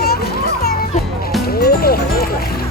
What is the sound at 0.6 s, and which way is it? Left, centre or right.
Music, left.